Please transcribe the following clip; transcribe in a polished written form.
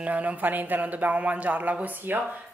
Non fa niente, non dobbiamo mangiarla così.